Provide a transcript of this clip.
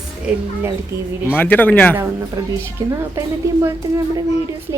എല്ലാവർക്കും ഈ വീഡിയോ മതിയുടെ കുഞ്ഞാ. ഉണ്ടാവുമെന്ന് പ്രതീക്ഷിക്കുന്നു. അപ്പോൾ എന്നത്തെയും പോലെ തന്നെ നമ്മുടെ വീഡിയോസ്.